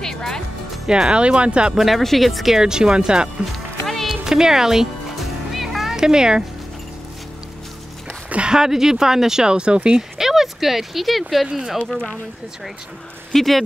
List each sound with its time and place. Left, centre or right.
0.0 s music: centre
0.8 s speech: centre
1.1 s speech: right
1.8 s speech: centre
3.8 s music: centre
4.2 s music: centre
8.3 s a sound: right
8.5 s speech: centre
10.1 s speech: centre
13.3 s speech: centre